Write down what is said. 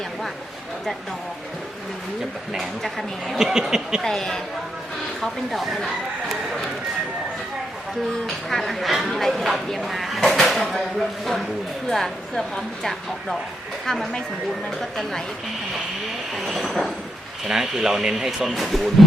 ยงว่าจะดอกหรือ จะแขนง จะแขนง แต่เขาเป็นดอกให้เรา คือธาตุอาหารอะไรที่เราเตรียมมามันสมบูรณ์ สมบูรณ์ เพื่อพร้อมที่จะออกดอก ถ้ามันไม่สมบูรณ์มันก็จะไหลเป็นแขนงเลื้อยไป ฉะนั้นคือเราเน้นให้ต้นสมบูรณ์